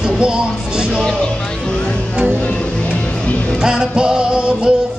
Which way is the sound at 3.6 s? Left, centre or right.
Centre.